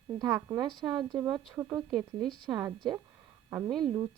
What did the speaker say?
ঢাকনার সাহায্যে বা ছোটো কেটলির সাহায্যে আমি লুচি।